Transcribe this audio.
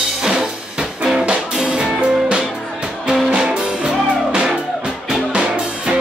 (no speech)